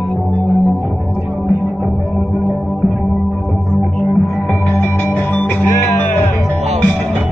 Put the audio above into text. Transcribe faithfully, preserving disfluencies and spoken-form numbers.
(no speech)